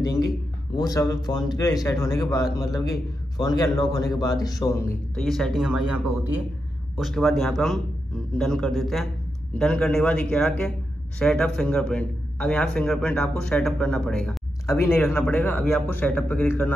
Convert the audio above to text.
देंगी वो सब फ़ोन के रीसेट होने के बाद, मतलब कि फ़ोन के अनलॉक होने के बाद ही शो होंगी। तो ये सेटिंग हमारी यहाँ पर होती है। उसके बाद यहाँ पर हम डन कर देते हैं। डन करने के बाद ये क्या है कि सेटअप फिंगरप्रिंट। अब यहाँ फिंगरप्रिंट आपको सेटअप करना पड़ेगा, अभी नहीं रखना पड़ेगा, अभी आपको सेटअप पे क्लिक करना।